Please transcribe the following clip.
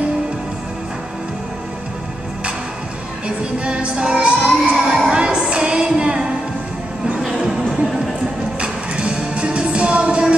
If you're gonna start sometime, I say now. Through the fog.